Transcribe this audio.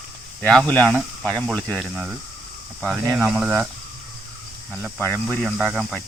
രാഹുലാണ് പഴം പൊളിച്ച് തരുന്നത്. അപ്പോൾ അതിനെ നമ്മളിതാ നല്ല പഴംപൊരി ഉണ്ടാക്കാൻ.